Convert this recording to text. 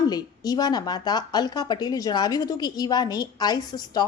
મામલે ઈવાના માતા અલકા પટેલે જણાવ્યું હતું કે ઈવાને આઈસ સ્ટોક.